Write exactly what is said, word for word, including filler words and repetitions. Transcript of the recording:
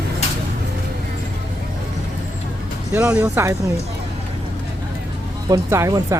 เดี๋ยวเราเลี้ยวซ้ายตรงนี้ วนซ้ายวนซ้าย